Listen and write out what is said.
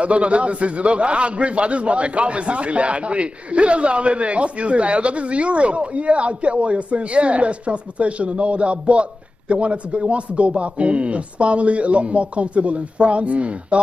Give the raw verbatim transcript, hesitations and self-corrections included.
No, no, this is no, I agree for this moment. Call me Cecilia, I agree. He doesn't have any excuse because this is Europe. No, yeah, I get what you're saying. Yeah. Seamless transportation and all that, but they wanted to go. He wants to go back home. Mm. His family a lot mm. more comfortable in France. Mm. Uh,